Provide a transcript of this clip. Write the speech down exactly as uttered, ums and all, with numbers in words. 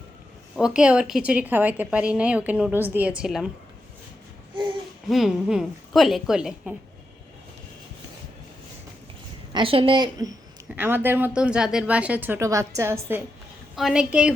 ওকে ওর খিচুড়ি খাওয়াইতে পারি নাই, ওকে নুডলস দিয়েছিলাম। হুম হুম, কোলে কোলে, হ্যাঁ। আসলে আমাদের মতন যাদের বাসায় ছোট বাচ্চা আছে অনেকেই।